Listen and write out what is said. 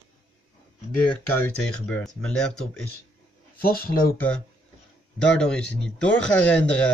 Weer KUT gebeurd. Mijn laptop is vastgelopen. Daardoor is het niet door gaan renderen.